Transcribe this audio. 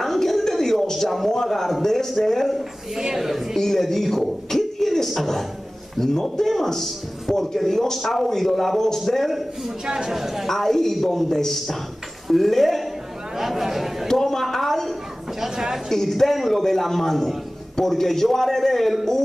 Ángel de Dios llamó a Agar desde él y le dijo: ¿qué tienes, Agar? No temas, porque Dios ha oído la voz de él ahí donde está. Le toma al y tenlo de la mano, porque yo haré de él un